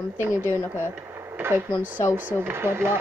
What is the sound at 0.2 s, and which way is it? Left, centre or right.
Speech, right.